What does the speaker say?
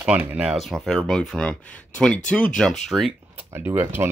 Funny, and now it's my favorite movie from him. 22 Jump Street. I do have 20.